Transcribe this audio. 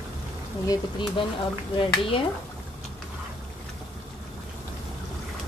ये तकरीबन अब रेडी है।